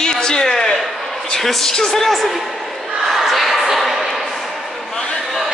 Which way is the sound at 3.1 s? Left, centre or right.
Centre.